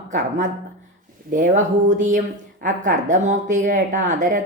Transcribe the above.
കർമ്മ ദേവഹൂതിയും അക്കർദമോക്തി കേട്ട.